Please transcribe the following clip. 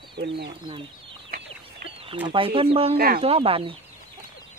คุณแม่ นั่น เอาไปเพิ่นเบิ่ง 49 ตัวบาดนี้